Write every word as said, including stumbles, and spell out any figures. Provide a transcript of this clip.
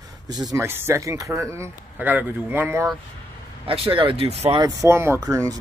This is my second curtain. I gotta go do one more. Actually, I gotta do five, four more curtains.